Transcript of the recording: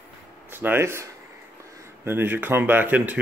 It's nice. Then as you come back into